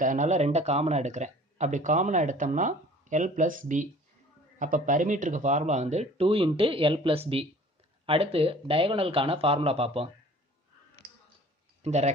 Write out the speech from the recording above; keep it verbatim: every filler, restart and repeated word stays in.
அதனால் ரெண்டை காமனாக எடுக்கிறேன். அப்படி காமனாக எடுத்தோம்னா L plus B. அப்போ பரிமீட்டருக்கு ஃபார்முலா வந்து two into L plus B. அடுத்து டயகோனலுக்கான ஃபார்முலா பார்ப்போம். இந்த.